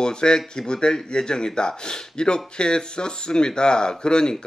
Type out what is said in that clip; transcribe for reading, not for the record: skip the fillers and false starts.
곳에 기부될 예정이다. 이렇게 썼습니다. 그러니까.